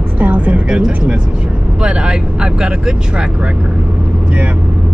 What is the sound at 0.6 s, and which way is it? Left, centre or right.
Speech, right.